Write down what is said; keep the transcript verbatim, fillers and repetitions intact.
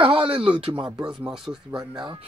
Hallelujah to my brothers and my sisters right now.